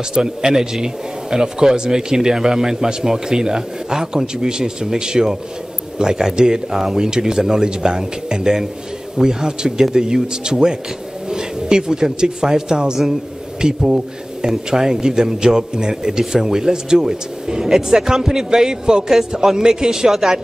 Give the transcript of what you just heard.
On energy and, of course, making the environment much more cleaner. Our contribution is to make sure, like I did, we introduced a knowledge bank, and then we have to get the youth to work. If we can take 5,000 people and try and give them job in a different way, let's do it. It's a company very focused on making sure that